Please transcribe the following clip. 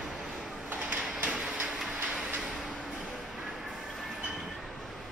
(no speech)